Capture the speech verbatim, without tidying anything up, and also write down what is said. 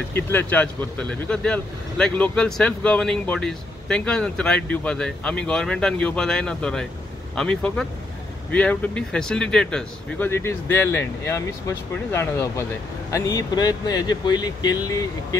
कितले चार्ज करतले because they are like local self governing bodies. तांकां रायट दिवपा जाय. आमी गव्हर्मेंटान घेवपा जायना तो रायट. आमी फकत we have to be facilitators because it is their land. हें आमी स्पश्टपणी जाणा जावपा जाय. आनी ही प्रयत्न हेजे पयलीं केल्ली.